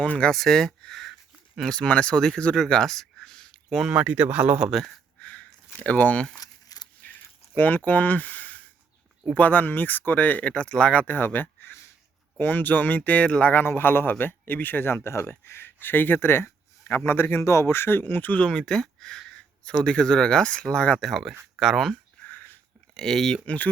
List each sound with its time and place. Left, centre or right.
0.0 s speech: centre
2.6 s a sound: centre
3.8 s a man's voice: centre
5.2 s a sound: centre
6.3 s crumpling: left
7.0 s keys jangling: left
7.5 s speech: left
7.9 s a sound: left
9.3 s speech: left
21.0 s speech: centre
22.3 s a sound: left
23.0 s speech: centre